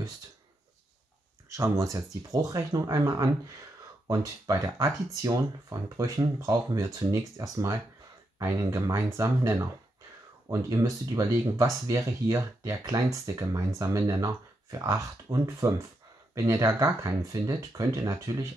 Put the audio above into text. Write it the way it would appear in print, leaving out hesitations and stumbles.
Schauen wir uns jetzt die Bruchrechnung einmal an. Und bei der Addition von Brüchen brauchen wir zunächst erstmal einen gemeinsamen Nenner. Und ihr müsstet überlegen, was wäre hier der kleinste gemeinsame Nenner für 8 und 5. Wenn ihr da gar keinen findet, könnt ihr natürlich